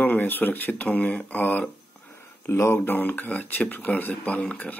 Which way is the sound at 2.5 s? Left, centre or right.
Left.